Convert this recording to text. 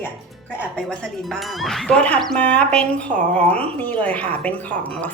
ก็แอบไปวัสลีนบ้าง ตัวถัดมาเป็นของนี่เลยค่ะ เป็นของ